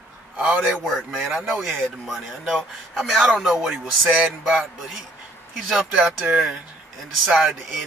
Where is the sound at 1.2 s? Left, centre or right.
Centre.